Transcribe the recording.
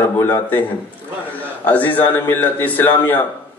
बुलाते हैं। अज़ीज़ान मिल्लत इस्लामिया।